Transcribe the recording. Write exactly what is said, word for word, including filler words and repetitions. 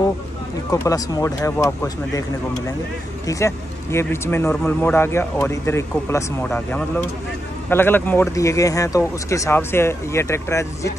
Eco plus mode है वो आपको इसमें देखने को मिलेंगे, ठीक है। ये बीच में नॉर्मल मोड आ गया और इधर eco plus mode आ गया, मतलब अलग अलग मोड दिए गए हैं, तो उसके हिसाब से ये ट्रैक्टर है। जित।